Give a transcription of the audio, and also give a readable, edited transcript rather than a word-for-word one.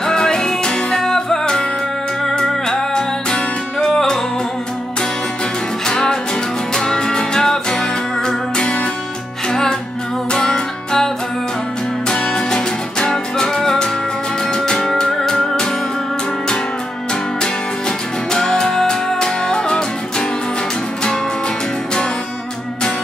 I never had no one ever, had no one ever, never. No.